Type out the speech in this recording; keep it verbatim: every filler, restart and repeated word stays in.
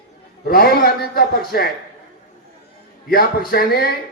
राहुल गांधींचा पक्ष आहे. या पक्षाने.